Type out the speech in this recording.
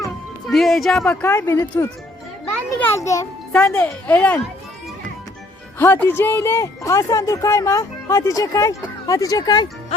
Diyor Ece abla kay beni tut. Ben de geldim. Sen de Eren. Hatice ile Hasan dur kayma. Hatice kay. Hatice kay.